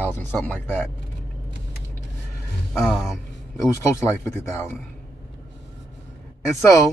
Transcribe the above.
something like that. It was close to like 50,000. And so